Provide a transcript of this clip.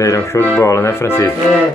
É um show de bola, né, Francisco? É.